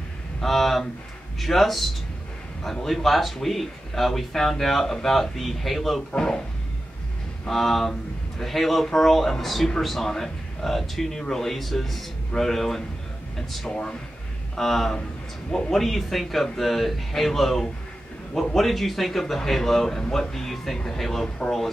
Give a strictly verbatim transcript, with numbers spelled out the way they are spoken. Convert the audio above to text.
Um, just, I believe last week, uh, we found out about the Halo Pearl. Um, the Halo Pearl and the Supersonic, uh, two new releases, Roto and, and Storm. Um, what, what do you think of the Halo? What, what did you think of the Halo, and what do you think the Halo Pearl is?